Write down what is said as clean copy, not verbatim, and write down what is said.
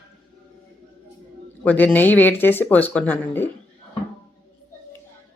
కొద్దిగా నెయ్యి వేడి చేసి పోసుకుంటున్నానండి.